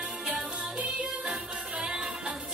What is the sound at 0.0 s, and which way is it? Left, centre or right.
Music, right.